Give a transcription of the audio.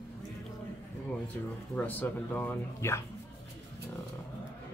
I'm going to rest 7 Dawn. Yeah.